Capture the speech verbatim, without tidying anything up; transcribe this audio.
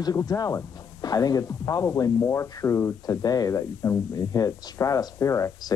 Musical talent. I think it's probably more true today that you can hit stratospheric.